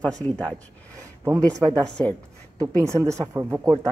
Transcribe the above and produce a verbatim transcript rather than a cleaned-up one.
Facilidade. Vamos ver se vai dar certo. Tô pensando dessa forma, vou cortar.